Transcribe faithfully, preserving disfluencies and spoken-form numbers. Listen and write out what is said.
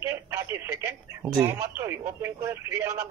Thirty second. জি। মাত্রই open করে serial number.